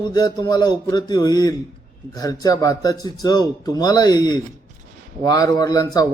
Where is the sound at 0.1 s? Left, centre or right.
Centre.